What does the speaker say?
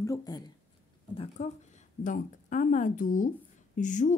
L. D'accord? Donc Amadou joue.